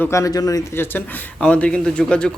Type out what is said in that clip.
দোকানের জন্য নিতে চাচ্ছেন, আমাদের কিন্তু যোগাযোগ।